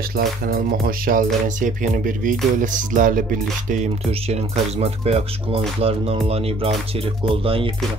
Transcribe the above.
Arkadaşlar, kanalıma hoş geldiniz. Yepyeni bir video ile sizlerle birlikteyim. Türkiye'nin karizmatik ve yakışıklı oyuncularından olan İbrahim Çelikkol'dan yepyeni